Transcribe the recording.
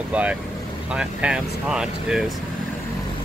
By Pam's aunt is.